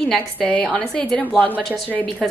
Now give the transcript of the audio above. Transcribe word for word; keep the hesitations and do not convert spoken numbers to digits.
Next day, honestly, I didn't vlog much yesterday because